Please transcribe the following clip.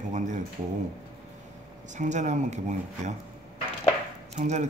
보관되어 있고, 상자를 한번 개봉해 볼게요. 상자를